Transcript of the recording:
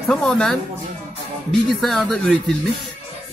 Tamamen bilgisayarda üretilmiş.